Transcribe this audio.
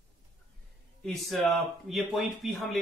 इस ये point P हम।